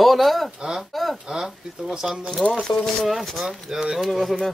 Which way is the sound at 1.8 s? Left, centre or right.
Centre.